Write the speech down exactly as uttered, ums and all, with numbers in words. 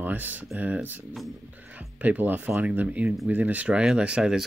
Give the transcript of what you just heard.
Nice. Uh, people are finding them in within Australia. They say there's